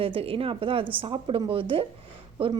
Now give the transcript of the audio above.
இது. ஏன்னா அப்போ தான் அது சாப்பிடும்போது ஒரு.